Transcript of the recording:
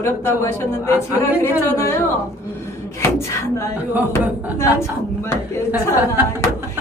어렵다고 하셨는데 제가 그랬잖아요. 괜찮아요. 난 정말 괜찮아요.